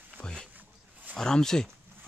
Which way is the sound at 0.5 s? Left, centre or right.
Right.